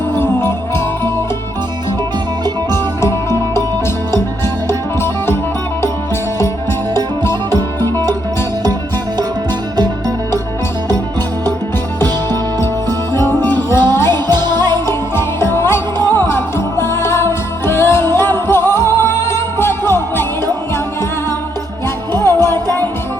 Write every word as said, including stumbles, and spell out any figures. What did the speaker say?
ลมวอยวอยยืนใจลอยก็นอดผู้บ่าวเมืองลำโขงพอโคงไหลลงยาวๆอยากคือว่าใจผู้